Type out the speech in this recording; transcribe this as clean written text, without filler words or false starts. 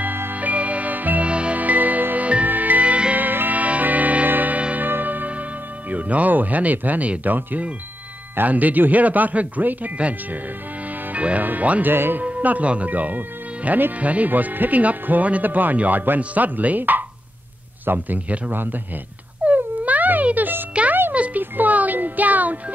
You know Henny Penny, don't you? And did you hear about her great adventure? Well, one day, not long ago, Henny Penny was picking up corn in the barnyard when suddenly something hit her on the head. Oh, my, the sky must be falling down.